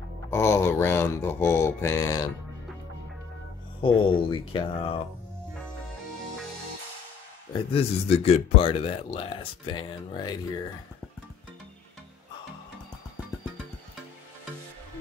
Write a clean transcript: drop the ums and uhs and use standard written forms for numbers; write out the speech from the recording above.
All around the whole pan. Holy cow. This is the good part of that last pan right here.